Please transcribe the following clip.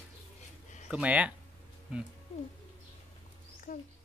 Cơm mẻ. Ừ.